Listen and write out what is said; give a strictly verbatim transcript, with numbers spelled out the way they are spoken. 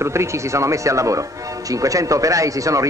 Costruttrici si sono messe al lavoro. cinquecento operai si sono